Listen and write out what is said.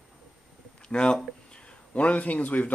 Now, one of the things we've